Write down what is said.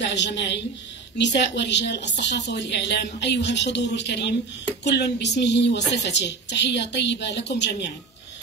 الجماعي، نساء ورجال الصحافة والإعلام، أيها الحضور الكريم، كل باسمه وصفته، تحية طيبة لكم جميعا.